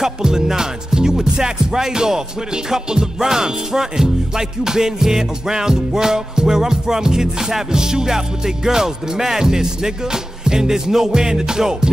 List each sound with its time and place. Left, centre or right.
0.0 s music: centre
8.6 s speech: centre
9.4 s music: right